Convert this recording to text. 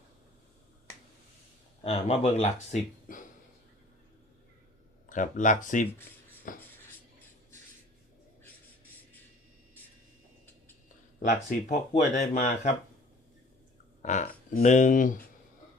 มาเบิ่งหลักสิบ ครับหลักสิบ หลักสิบพ่อกล้วยได้มาครับ 1